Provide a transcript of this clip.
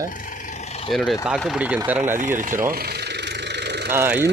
என்னுடைய தாக்கு பிடிக்கும் திறன் அதிகரிச்சிடும்.